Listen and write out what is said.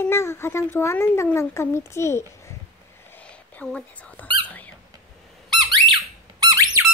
해나가 가장 좋아하는 장난감이지? 병원에서 얻었어요.